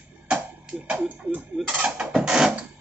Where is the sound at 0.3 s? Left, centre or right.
Centre.